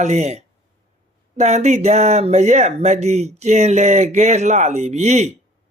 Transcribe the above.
လျှင် သန္တိတံ မရပ်မတည် ကျင်လည်ကဲလှလေပြီ။